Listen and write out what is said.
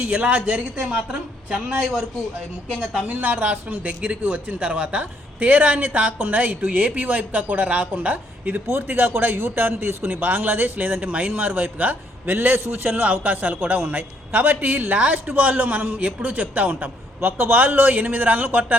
ఇలా జరిగితే మాత్రం చెన్నై వరకు, ముఖ్యంగా తమిళనాడు రాష్ట్రం దగ్గరికి వచ్చిన తర్వాత తీరాన్ని తాకకుండా ఇటు ఏపీ వైపుగా కూడా రాకుండా ఇది పూర్తిగా కూడా యూటర్న్ తీసుకుని బంగ్లాదేశ్ లేదంటే మయన్మార్ వైపుగా వెళ్ళే సూచనలు, అవకాశాలు కూడా ఉన్నాయి. కాబట్టి లాస్ట్ బాల్లో మనం ఎప్పుడూ చెప్తూ ఉంటాం, ఒక్క బాల్లో 8 రన్లు కొట్టాలి.